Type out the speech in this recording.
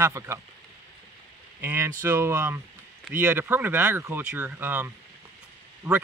Half a cup. And so the Department of Agriculture